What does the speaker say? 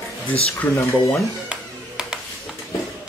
This screw number one.